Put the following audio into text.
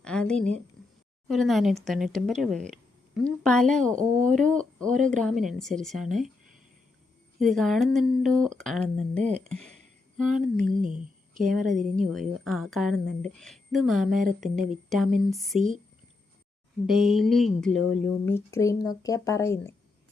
അതിന് ഒരു 499 രൂപ വരും. പല ഓരോ ഓരോ ഗ്രാമിനനുസരിച്ചാണ്. ഇത് കാണുന്നുണ്ടോ? കാണുന്നുണ്ട്. കാണുന്നില്ലേ? ക്യാമറ തിരിഞ്ഞു പോയോ? ആ, കാണുന്നുണ്ട്. ഇത് മാമഎർത്തിന്റെ vitamin C daily glow lumi cream എന്നൊക്കെയാണ് പറയുന്നത്.